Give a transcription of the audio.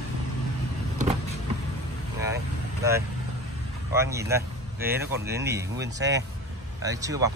Đấy, đây các bác nhìn đây, ghế nó còn ghế nỉ nguyên xe. Đấy, chưa bọc.